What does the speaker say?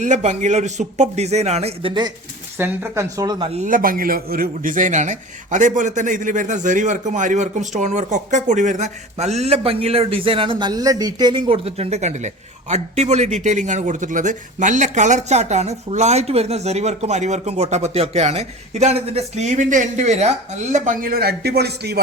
നല്ല ഭംഗിയുള്ള ഒരു സൂപ്പർ ഡിസൈൻ ആണ്. ഇതിന്റെ സെൻട്രൽ കൺസോൾ നല്ല ഭംഗിയുള്ള ഒരു ഡിസൈനാണ്. അതേപോലെ തന്നെ ഇതിൽ വരുന്ന സെറി വർക്കും ആരി വർക്കും സ്റ്റോൺ വർക്കും ഒക്കെ കൂടി വരുന്ന നല്ല ഭംഗിയുള്ള ഒരു ഡിസൈനാണ്. നല്ല ഡീറ്റെയിലിംഗ് കൊടുത്തിട്ടുണ്ട്. കണ്ടില്ലേ, അടിപൊളി ഡീറ്റെയിലിംഗ് ആണ് കൊടുത്തിട്ടുള്ളത്. നല്ല കളർ ചാർട്ടാണ്. ഫുള്ളായിട്ട് വരുന്ന സെറി വർക്കും അരി വർക്കും കോട്ടാപ്പത്തിയും ഒക്കെയാണ്. ഇതാണ് ഇതിന്റെ സ്ലീവിന്റെ എൻഡ് വരിക. നല്ല ഭംഗിയുള്ള ഒരു അടിപൊളി സ്ലീവ്.